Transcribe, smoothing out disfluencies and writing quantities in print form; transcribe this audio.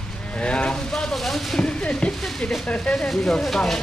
系啊。你就送。